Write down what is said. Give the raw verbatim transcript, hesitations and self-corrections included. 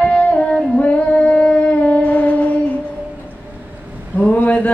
Way. O'er the